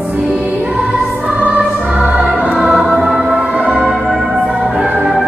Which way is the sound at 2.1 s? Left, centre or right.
Right.